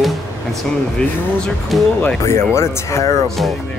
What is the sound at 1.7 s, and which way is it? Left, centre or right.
Speech, centre.